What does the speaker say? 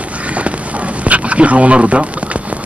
Fkiɣ-awen rrḍa.